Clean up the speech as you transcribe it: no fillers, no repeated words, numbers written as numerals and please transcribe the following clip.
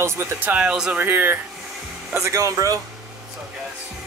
With the tiles over here. How's it going, bro? What's up, guys?